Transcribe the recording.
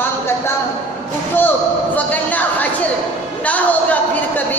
करता हूँ, उठो वगरना हश्र ना होगा फिर कभी।